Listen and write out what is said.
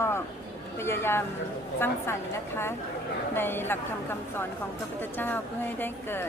พยายามสร้างสรรค์นะคะ ในหลักธรรมคำสอนของพระพุทธเจ้าเพื่อให้ได้เกิด